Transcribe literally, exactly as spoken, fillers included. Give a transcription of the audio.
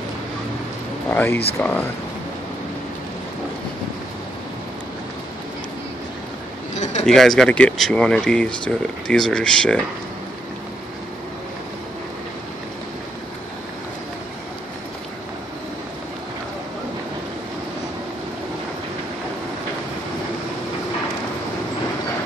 Ah, he's gone. You guys gotta get you one of these, dude. These are the shit.